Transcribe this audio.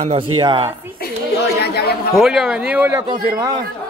Ando así a... Julio, vení, Julio, confirmado.